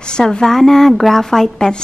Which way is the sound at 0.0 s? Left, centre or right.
Centre.